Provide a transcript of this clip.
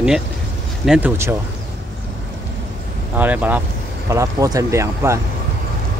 粘土球，然后呢，把它剥成两半。